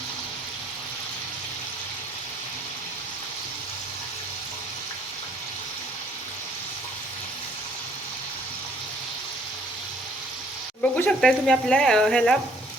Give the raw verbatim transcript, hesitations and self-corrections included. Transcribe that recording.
बघू शकताय तुम्ही आपल्या ह्याला.